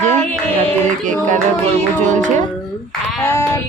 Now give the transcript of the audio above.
রাতের কেক কাটার পর্ব চলছে।